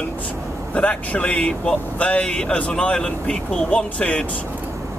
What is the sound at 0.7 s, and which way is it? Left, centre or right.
Speech, left.